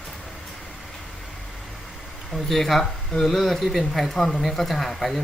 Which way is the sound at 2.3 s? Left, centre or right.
Centre.